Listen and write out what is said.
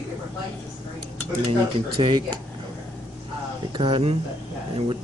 And then you can take your cotton and with